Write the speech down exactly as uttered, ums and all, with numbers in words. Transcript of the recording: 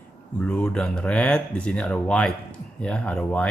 Blue dan red, di sini ada white ya, ada white.